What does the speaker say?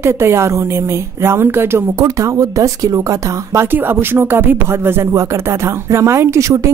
थे तैयार होने में। रावण का जो मुकुट था वो 10 किलो का था। बाकी आभूषणों का भी बहुत वजन हुआ करता था। रामायण की शूटिंग।